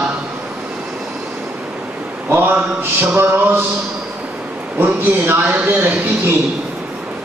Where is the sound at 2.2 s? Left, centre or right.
Right.